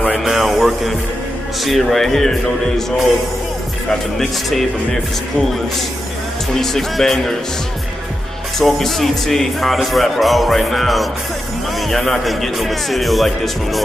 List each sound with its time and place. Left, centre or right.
0.2 s music: centre
1.6 s speech: centre
4.2 s speech: centre
6.6 s speech: centre
8.5 s speech: centre